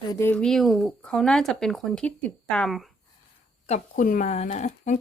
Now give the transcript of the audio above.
The Devil เขาน่าจะเป็นคนที่ติดตาม กับคุณมานะตั้ง